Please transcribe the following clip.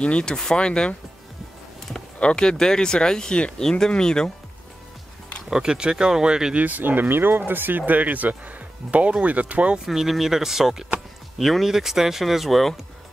You need to find them. Okay, there is right here in the middle. Okay, check out where it is. In the middle of the seat there is a bolt with a 12mm socket. You need extension as well.